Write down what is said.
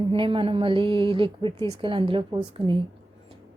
వెంటనే మనం మళ్ళీ లిక్విడ్ తీసుకెళ్ళి అందులో పోసుకుని.